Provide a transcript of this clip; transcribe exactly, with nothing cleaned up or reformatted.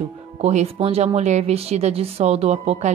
Corresponde à mulher vestida de sol do Apocalipse.